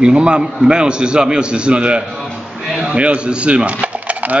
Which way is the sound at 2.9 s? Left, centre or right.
Right.